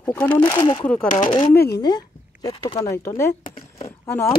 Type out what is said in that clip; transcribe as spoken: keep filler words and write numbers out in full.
他の猫も来るから多めにね、やっとかないとね。あの、